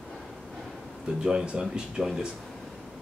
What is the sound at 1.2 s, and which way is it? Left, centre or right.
Speech, centre.